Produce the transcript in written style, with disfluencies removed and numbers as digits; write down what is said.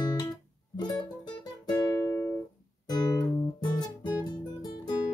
(no speech)